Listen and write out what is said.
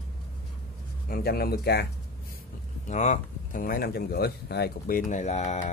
550k. Đó, thân máy 550. Đây, cục pin này là.